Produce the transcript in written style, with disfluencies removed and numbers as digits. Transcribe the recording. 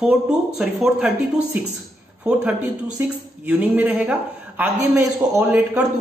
4:30 to 6, 4:30 to 6 evening में रहेगा। आगे मैं इसको और लेट कर दूं।